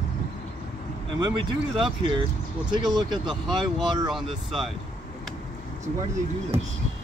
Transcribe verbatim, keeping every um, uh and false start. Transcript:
And when we do get up here, we'll take a look at the high water on this side. So why do they do this?